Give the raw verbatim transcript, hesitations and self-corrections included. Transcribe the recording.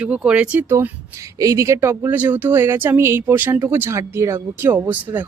টুকু করেছি। তো এই দিকের টবগুলো যেহেতু হয়ে গেছে, আমি এই পোর্শনটুকু ঝাঁট দিয়ে রাখবো। কি অবস্থা দেখো।